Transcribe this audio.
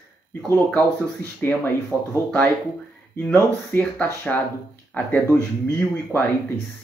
E colocar o seu sistema aí fotovoltaico e não ser taxado até 2045.